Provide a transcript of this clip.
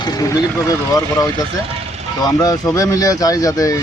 ডুপ্লিকেটভাবে ব্যবহার করা হইতাছে। তো আমরা সবে মিলে চাই যাতে।